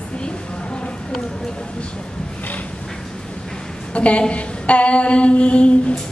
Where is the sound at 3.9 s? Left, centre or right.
Left.